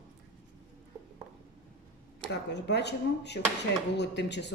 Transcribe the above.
Також бачимо, що хоча й було тимчасово.